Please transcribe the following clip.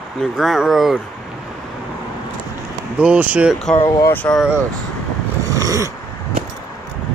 Near Grant Road. Bullshit Car Wash R Us.